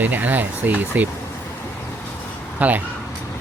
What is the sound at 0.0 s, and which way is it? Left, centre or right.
Speech, right.